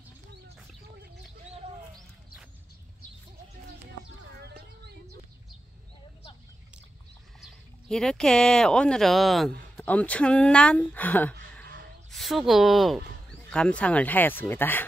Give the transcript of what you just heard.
이렇게 오늘은 엄청난 수국 감상을 하였습니다.